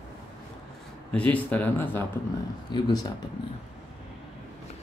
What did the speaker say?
Здесь сторона западная, юго-западная.